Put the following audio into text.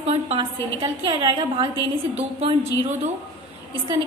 5 से निकल के आ जाएगा भाग देने से 2.02, इसका।